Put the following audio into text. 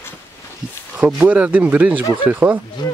خب، بور اردیم برنج بخوری، خب؟